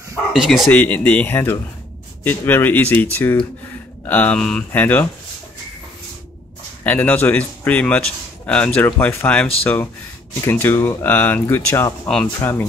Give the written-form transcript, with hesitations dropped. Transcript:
As you can see in the handle, it's very easy to handle, and the nozzle is pretty much 0.5, so you can do a good job on priming.